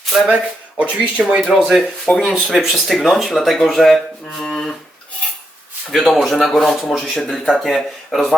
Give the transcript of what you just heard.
Chlebek. Oczywiście, moi drodzy, powinien sobie przestygnąć, dlatego że wiadomo, że na gorąco może się delikatnie rozwalić.